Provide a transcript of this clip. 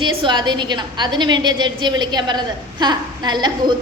സ്വാധീനിക്കണം, അതിനു വേണ്ടിയാ ജഡ്ജിയെ വിളിക്കാൻ പറഞ്ഞത്. ഹാ, നല്ല.